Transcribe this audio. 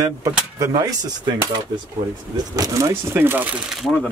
But the nicest thing about this place, the nicest thing about this, one of the